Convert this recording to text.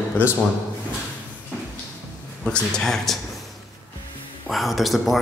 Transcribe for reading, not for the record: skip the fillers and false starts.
But this one looks intact. Wow, there's the bar.